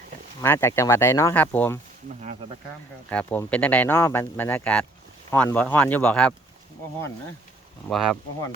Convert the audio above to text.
มาจากจังหวัดใดเนาะครับผม มหาสารคามครับ ครับผมเป็นจังใดเนาะบรรยากาศฮ้อนบ่ฮ้อนอยู่บ่ครับ บ่ฮ้อนนะ บ่ครับ บ่ฮ้อน